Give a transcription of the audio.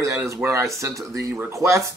That is where I sent the request.